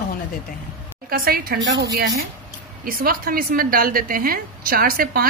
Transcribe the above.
होने देते हैं। हल्का सा ही ठंडा हो गया है। इस वक्त हम इसमें डाल देते हैं 4 से 5।